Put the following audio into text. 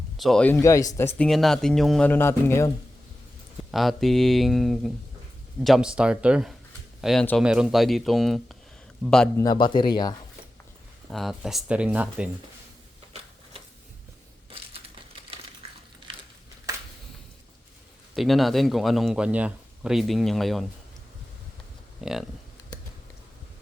So ayun guys, testingan natin yung ano natin ngayon. Ating jump starter. Ayan, so meron tayo ditong bad na baterya. Testerin natin. Tignan natin kung anong kanya reading niya ngayon. Ayan.